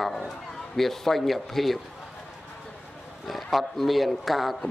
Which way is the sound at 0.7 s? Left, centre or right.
Centre.